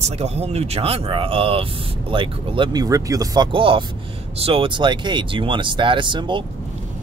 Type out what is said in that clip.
It's like a whole new genre of like, let me rip you the fuck off. So it's like, hey, do you want a status symbol?